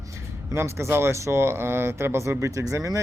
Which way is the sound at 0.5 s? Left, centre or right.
Right.